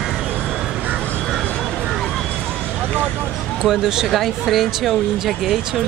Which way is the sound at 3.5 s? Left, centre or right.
Centre.